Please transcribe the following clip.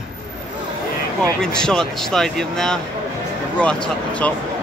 Well, we're inside the stadium now, we're right up the top.